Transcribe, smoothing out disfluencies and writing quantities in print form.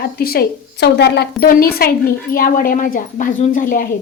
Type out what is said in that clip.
अतिशय चवदार लागतात. दोन्ही साईडनी या वड्या माझ्या भाजून झाल्या आहेत.